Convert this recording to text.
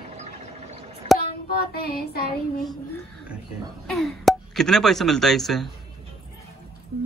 Stone बहुत है साड़ी में। कितने पैसे मिलता है इससे?